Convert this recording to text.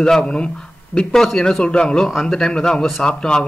தான் ஆகணும். Big pass என்ன சொல்கிறாங்களோ அந்த டைமில் தான் அவங்க சாப்பிட்டும் ஆகணும்.